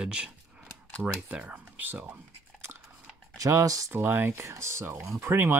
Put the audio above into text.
Right there. So just like so. And pretty much